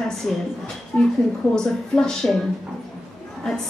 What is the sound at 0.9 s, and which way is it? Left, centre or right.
Speech, centre.